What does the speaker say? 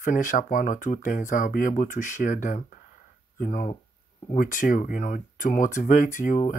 finish up one or two things, I'll be able to share them, with you, to motivate you.